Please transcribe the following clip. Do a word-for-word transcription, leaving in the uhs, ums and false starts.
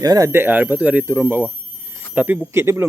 Ya dah deck lah. Lepas tu ada turun bawah. Tapi bukit dia belum.